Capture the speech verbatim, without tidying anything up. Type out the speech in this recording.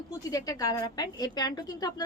কুচিতে একটা গারারা প্যান্ট। এই প্যান্টও কিন্তু আপনারা।